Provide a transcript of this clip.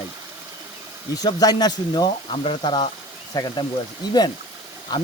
এইসব জানি না শূন্য আমরা তারা সেকেন্ড টাইম করেছে। ইভেন।